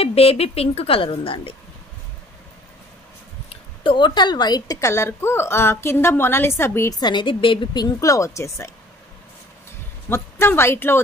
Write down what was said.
Baby pink colour ఉందండి. Total white కలర్కు కింద Mona Lisa beads అనేది బేబీ పింక్లో వచ్చేసాయి. మొత్తం వైట్లో.